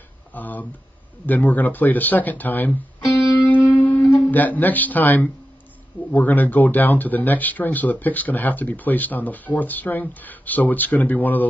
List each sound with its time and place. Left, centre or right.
0.3 s speech: left
3.7 s guitar: left
4.0 s music: left
4.3 s speech: left